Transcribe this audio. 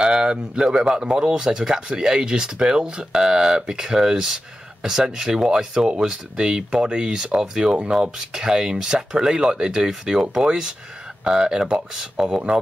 A little bit about the models. They took absolutely ages to build because essentially what I thought was that the bodies of the Orc Nobz came separately, like they do for the Orc Boys, in a box of Orc Nobz.